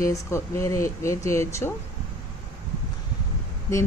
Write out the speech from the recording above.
వేరు చేయొచ్చు. దీని.